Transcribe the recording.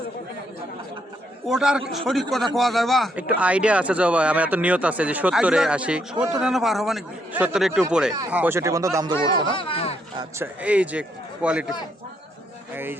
ওটার সঠিক কথা কোয়া যায় বা? একটু আইডিয়া আছে যে ভাই, আমার এত নিয়ত আছে যে 70-এ 80। 70 না পার হবে নাকি? 70 একটু উপরে। 65 পর্যন্ত দাম তো বলছো না? আচ্ছা, এই যে কোয়ালিটি, এই।